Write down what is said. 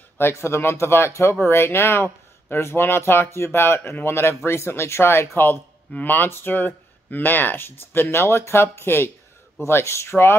Like for the month of October right now, there's one I'll talk to you about and one that I've recently tried called Monster Mash. It's vanilla cupcake with like